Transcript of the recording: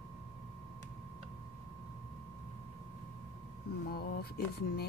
Mauve is next.